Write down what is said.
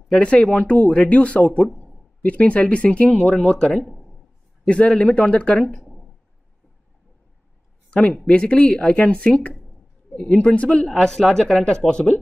Let us say I want to reduce output, which means I'll be sinking more and more current. Is there a limit on that current? I mean, basically I can sink in principle as large a current as possible.